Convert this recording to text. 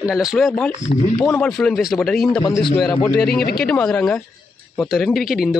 நல்ல ஸ்லோயர் பால், போன பால் full and ஃபேஸில் போட்டார். இந்த பந்து ஸ்லோயராக போட்டு இங்கே விக்கெட்டும் ஆகுறாங்க. மொத்தம் 2 விக்கெட் இந்த.